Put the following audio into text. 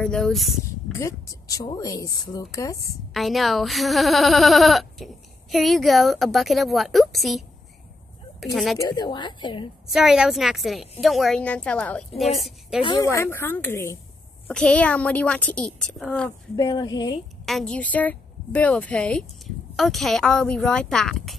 Those. Good choice, Lucas. I know. Here you go, a bucket of water. Oopsie. Pretend You spilled the water. Sorry, that was an accident. Don't worry, none fell out. There's your water. I'm hungry. Okay, what do you want to eat? Bale of hay. And you, sir? Bale of hay. Okay, I'll be right back.